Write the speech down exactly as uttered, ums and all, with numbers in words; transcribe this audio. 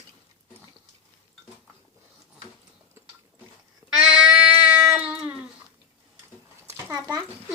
Um. Papa.